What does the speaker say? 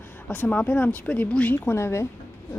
Alors, ça me rappelle un petit peu des bougies qu'on avait.